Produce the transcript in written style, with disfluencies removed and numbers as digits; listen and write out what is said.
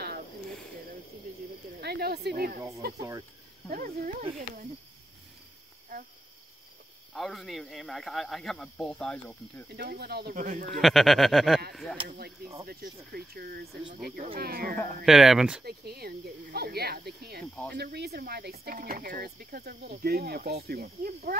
I missed it. I was too busy looking at. I know, see me. Oh, I'm sorry. That was a really good one. Oh. I wasn't even aiming. I got my both eyes open too. And don't let all the rumors and they're like these vicious creatures and look at your hair. It happens. They can get in your hair. Oh yeah, they can. And the reason why they stick in your hair is because they're little You gave me a faulty one. You broke.